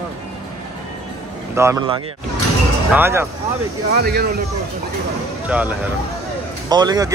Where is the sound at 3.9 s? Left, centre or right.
Right.